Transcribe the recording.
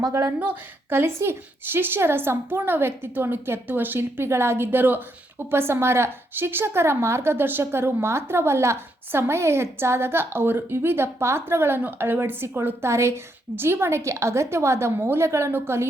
ಕ್ರಮಗಳನ್ನು ಕಲಿಸಿ ಶಿಷ್ಯರ ಸಂಪೂರ್ಣ ವ್ಯಕ್ತಿತ್ವವನ್ನು ಕೆತ್ತುವ ಶಿಲ್ಪಿಗಳಾಗಿದ್ದರು. ಉಪಸಂಹಾರ: ಶಿಕ್ಷಕರ ಮಾರ್ಗದರ್ಶಕರು ಮಾತ್ರವಲ್ಲ, ಸಮಯ ಹೆಚ್ಚಾದಾಗ ಅವರು ವಿವಿಧ ಪಾತ್ರಗಳನ್ನು ಅಳವಡಿಸಿಕೊಳ್ಳುತ್ತಾರೆ. ಜೀವನಕ್ಕೆ ಅಗತ್ಯವಾದ ಮೌಲ್ಯಗಳನ್ನು.